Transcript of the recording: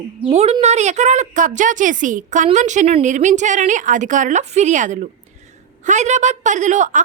3.5 ఎకరాలు కబ్జా చేసి కన్వెన్షన్ను నిర్మించారని అధికారుల ఫిర్యాదులు. హైదరాబాద్ పరిధిలో.